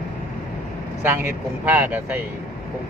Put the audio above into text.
สร้างเฮ็ดกงผ้าก็ใส่กง